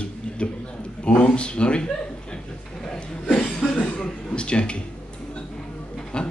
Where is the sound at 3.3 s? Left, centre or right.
Left.